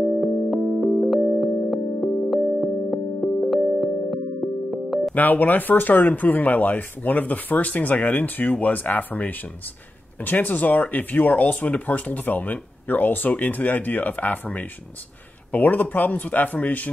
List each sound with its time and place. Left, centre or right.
0.0 s music: centre
5.1 s speech: left